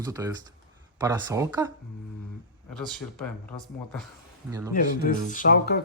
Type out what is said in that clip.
Co to jest? Parasolka? Raz sierpem, raz młotem. Nie no, Nie wiem, to jest strzałka.